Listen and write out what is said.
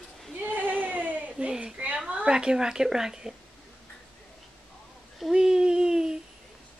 Yay! Thanks, Grandma. Rocket, rocket, rocket. Wee.